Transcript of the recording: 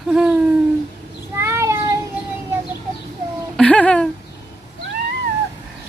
Smile, you're gonna get the picture.